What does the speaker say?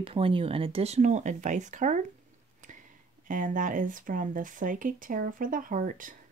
Pulling you an additional advice card, and that is from the Psychic Tarot for the Heart.